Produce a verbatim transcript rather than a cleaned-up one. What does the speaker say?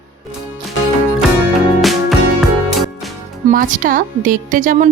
মাছটা দেখতে যেমন।